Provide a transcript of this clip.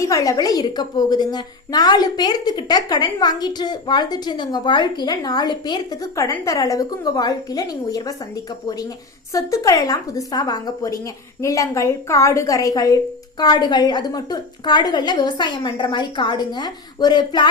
அளவில் இருக்க போகுதுங்க. 4 பேர்த்துக்கிட்ட கடன் வாங்கிட்டு வாழ்ந்துட்டு இருந்த உங்க வாழ்க்கையில 4 பேர்த்துக்கு கடன் தர அளவுக்கு உங்க வாழ்க்கையில நீங்க உயர்வை சந்திக்க போறீங்க. சொத்துக்கள் எல்லாம் புதுசா வாங்க போறீங்க. நிலங்கள், காடுகரைகள், காடுகள், அது மட்டும் காடுகள்ல விவசாயம் பண்ற மாதிரி காடுங்க. ஒரு பிளாட்.